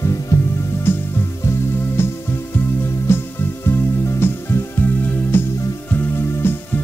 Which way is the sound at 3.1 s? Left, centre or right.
Left.